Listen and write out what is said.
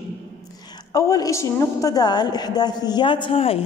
أول إشي النقطة دال إحداثياتها هي.